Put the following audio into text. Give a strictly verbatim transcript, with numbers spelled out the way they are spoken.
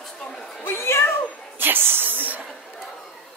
Yes!